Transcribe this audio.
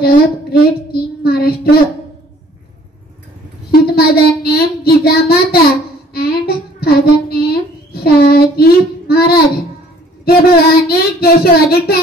Of great King Maharashtra. His mother name Jijamata and father name Shahaji Maharaj. Jai Bhavani, Jai Shivaji.